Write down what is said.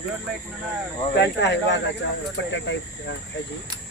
Pant आहे वाघाच्या पट्ट्या टाईप ह्याची.